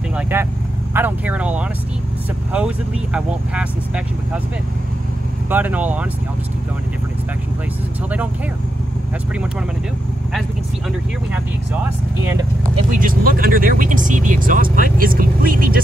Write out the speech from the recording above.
Like that. I don't care in all honesty. Supposedly, I won't pass inspection because of it. But in all honesty, I'll just keep going to different inspection places until they don't care. That's pretty much what I'm gonna do. As we can see under here, we have the exhaust. And if we just look under there, we can see the exhaust pipe is completely